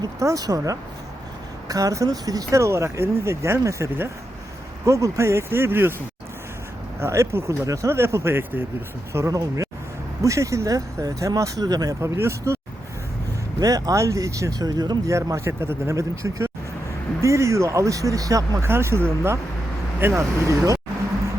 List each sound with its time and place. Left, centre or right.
0.0 s speech: right
4.9 s speech: right
7.0 s speech: right
13.6 s speech: right
15.1 s speech: right
18.7 s speech: right